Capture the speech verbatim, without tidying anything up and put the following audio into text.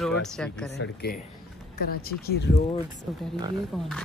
Road check करें, सड़कें, कराची की रोड्स। ये कौन?